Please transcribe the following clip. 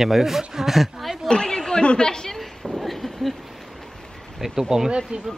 Your mouth. I believe you're going fishing. Right, don't bother me.